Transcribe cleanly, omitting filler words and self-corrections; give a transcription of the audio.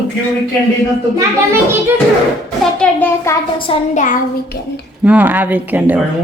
કયું વીકેન્ડ એ નતું? ના, તમે કીધું હતું સેટરડે કાં તો સન્ડે, આ વીકેન્ડ. હા, આ વીકેન્ડ.